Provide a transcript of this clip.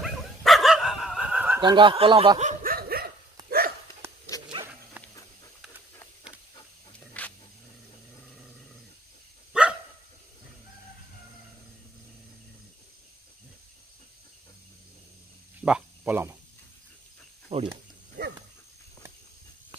கங்கா போகலாம் வா. வா போகலாம் வா. ஓடியா.